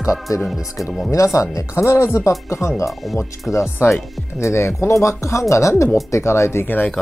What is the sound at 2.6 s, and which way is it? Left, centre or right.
Speech, left.